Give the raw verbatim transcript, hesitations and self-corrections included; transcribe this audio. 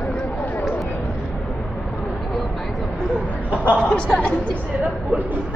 你给我买走。